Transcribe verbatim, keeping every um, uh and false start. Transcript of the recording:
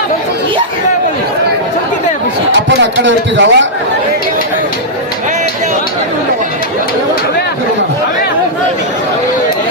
आपण आखाड्यावरती जावा.